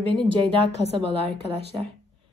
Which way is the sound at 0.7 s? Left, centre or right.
Left.